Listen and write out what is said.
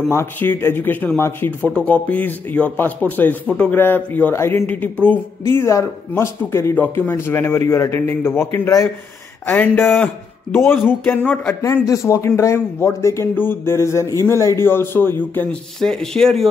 Marksheet, educational marksheet photocopies, your passport size photograph, your identity proof. These are must to carry documents whenever you are attending the walk-in drive. And those who cannot attend this walk-in drive, what they can do, there is an email ID also. You can share your